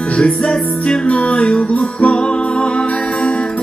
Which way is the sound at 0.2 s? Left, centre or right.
Left.